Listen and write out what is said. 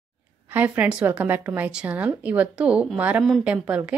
Hi friends, welcome back to my channel. ಇವತ್ತು ಮಾರಮ್ಮನ ಟೆಂಪಲ್ಗೆ.